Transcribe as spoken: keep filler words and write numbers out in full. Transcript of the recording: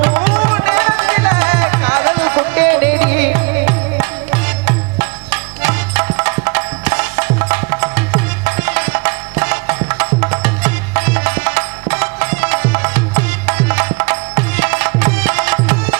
நேரத்தில காதல் கொண்டேனடி.